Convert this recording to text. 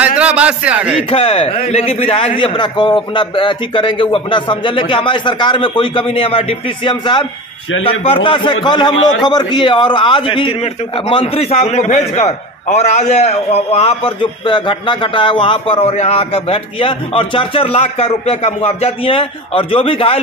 हैदराबाद से आ गए। ठीक है, लेकिन विधायक जी अपना अथी करेंगे, वो अपना समझ, लेकिन हमारी सरकार में कोई कमी नहीं। हमारे डिप्टी सीएम साहब तत्परता से कल हम लोग खबर किए और आज भी मंत्री साहब को भेजकर और आज वहाँ पर जो घटना घटा है वहाँ पर और यहाँ आकर भेंट किया और 4-4 लाख का रुपये का मुआवजा दिए हैं और जो भी घायल।